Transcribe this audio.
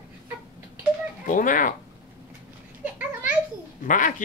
Pull them out. Mikey. Mikey.